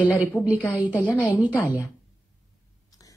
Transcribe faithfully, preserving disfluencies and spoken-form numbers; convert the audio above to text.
Della Repubblica Italiana in Italia.